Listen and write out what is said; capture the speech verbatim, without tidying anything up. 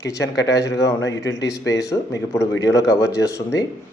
కిచెన్కి అటాచ్డ్గా ఉన్న utility space మీకు ఇప్పుడు వీడియోలో కవర్ చేస్తుంది.